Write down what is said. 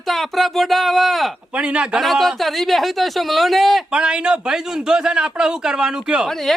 તો આપણા બોડા આવે. પણ એના અને તો ઘરવાળા તરી બેહી તો સમલો ને. પણ આઈનો ભાઈ જ ઊંધો છે ને, આપણે શું કરવાનું કયો? પણ.